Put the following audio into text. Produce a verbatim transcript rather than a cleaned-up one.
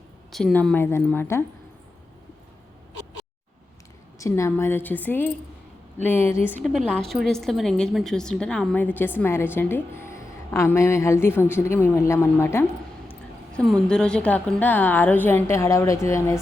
చిన్న అమ్మాయిది అనమాట. చిన్న అమ్మాయిది వచ్చేసి రీసెంట్ మీరు లాస్ట్ టూ డేస్లో మీరు ఎంగేజ్మెంట్ చూస్తుంటారు. ఆ అమ్మాయిది వచ్చేసి మ్యారేజ్ అండి. ఆ అమ్మాయి హల్దీ ఫంక్షన్కి మేము వెళ్ళామన్నమాట. సో ముందు రోజే కాకుండా ఆ రోజే అంటే హడావుడి అవుతుంది అనేసి.